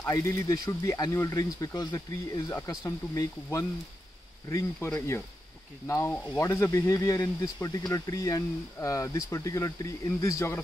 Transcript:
Ideally, there should be annual rings because the tree is accustomed to make one ring per year. Okay. Now, what is the behavior in this particular tree and this particular tree in this geographical